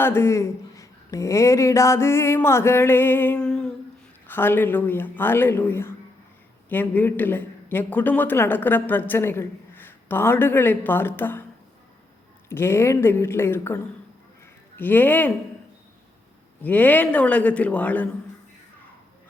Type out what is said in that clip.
நேரிடாது மகளே. ஹல்லேலூயா, ஹல்லேலூயா. என் வீட்டில், என் குடும்பத்தில் நடக்கிற பிரச்சனைகள், பாடுகளை பார்த்தா ஏன் இந்த வீட்டில் இருக்கணும்? ஏன் இந்த உலகத்தில் வாழணும்?